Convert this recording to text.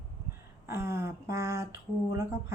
ปลาทูแล้วก็